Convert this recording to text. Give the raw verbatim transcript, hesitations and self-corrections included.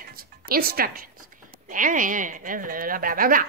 Instructions. Blah, blah, blah, blah.